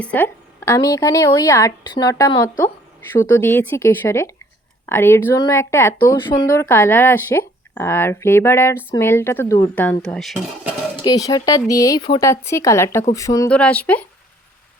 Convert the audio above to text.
Sir, আমি এখানে ওই 8-9টা মতো সুতো দিয়েছি কেশরের, আর এর জন্য একটা এত সুন্দর কালার আসে, আর ফ্লেভার আর স্মেলটা তো দুর্দান্ত আসে। কেশরটা দিয়েই ফোটাচ্ছি, কালারটা খুব সুন্দর আসবে।